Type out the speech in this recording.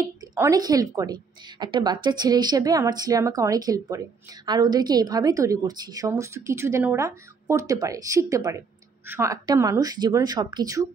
অনেক হেল্প করে। একটা বাচ্চা ছেলে হিসেবে আমার ছেলে আমাকে অনেক হেল্প করে। আর ওদেরকে এভাবেই তৈরি করছি, সমস্ত কিছু যেন ওরা করতে পারে, শিখতে পারে। একটা মানুষ জীবনে সব কিছু।